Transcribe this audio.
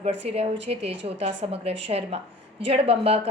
વરસી રહ્યો છે તે જોતા સમગ્ર શહેરમાં જળબંબાકાર.